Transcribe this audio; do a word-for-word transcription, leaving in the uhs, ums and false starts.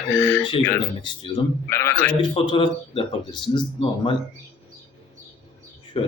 E, şey göndermek istiyorum. Merhaba arkadaşlar. Bir fotoğraf da yapabilirsiniz. Normal. Şöyle.